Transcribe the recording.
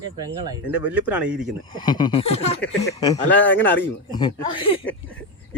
എന്റെ വല്യപ്പനാണ് ഈ ഇരിക്കുന്നത്. അല്ല, എങ്ങനെ അറിയും?